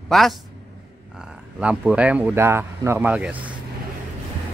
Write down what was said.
Pas. Nah, lampu rem udah normal guys.